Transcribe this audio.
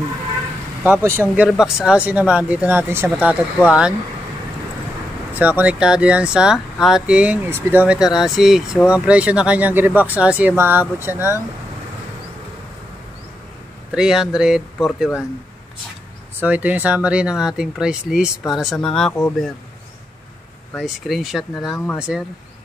Tapos yung gearbox AC naman, dito natin siya matatagpuan. So konektado yan sa ating speedometer AC. So ang presyo ng kanyang gearbox AC, umaabot siya ng 341. So ito yung summary ng ating price list para sa mga cover. Pa-screenshot na lang mga sir.